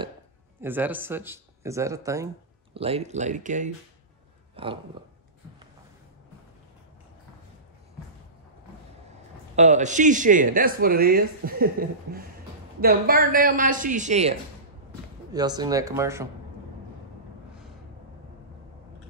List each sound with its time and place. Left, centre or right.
0.6 s speech: centre
9.6 s speech: centre
15.3 s speech: centre